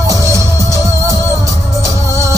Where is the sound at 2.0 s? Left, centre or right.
Left.